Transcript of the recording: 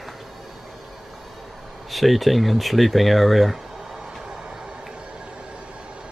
Seating and sleeping area.